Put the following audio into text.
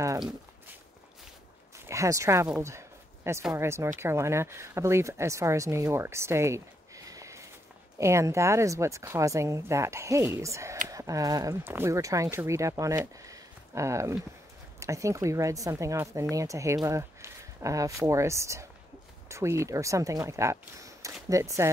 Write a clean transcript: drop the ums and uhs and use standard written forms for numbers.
Has traveled as far as North Carolina, I believe as far as New York State. And that is what's causing that haze. We were trying to read up on it. I think we read something off the Nantahala Forest tweet or something like that that